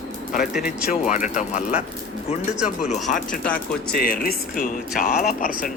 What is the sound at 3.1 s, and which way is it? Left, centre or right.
Speech, left.